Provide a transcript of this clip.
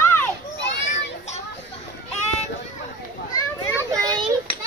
And we're playing.